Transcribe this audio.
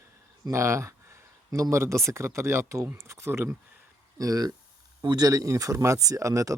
Na numer do sekretariatu, w którym udzieli informacji Aneta.